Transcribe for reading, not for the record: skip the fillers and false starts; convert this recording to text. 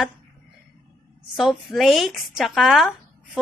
Soap flakes, tsaka